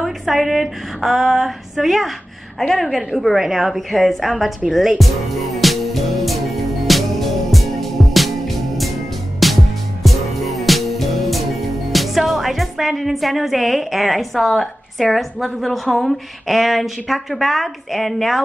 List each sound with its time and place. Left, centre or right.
0.0 s a woman's voice: centre
5.6 s music: centre